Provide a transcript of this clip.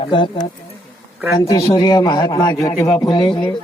क्रांतीसूर्य Mahatma Jyotiba Phule.